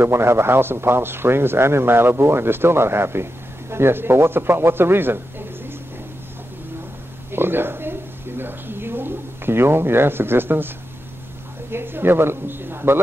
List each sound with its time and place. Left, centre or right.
0.0 s speech: right
7.2 s a sound: right
11.7 s speech: right